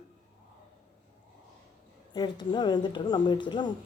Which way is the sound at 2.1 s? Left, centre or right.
Centre.